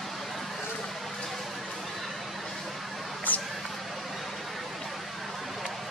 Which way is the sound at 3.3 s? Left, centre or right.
Left.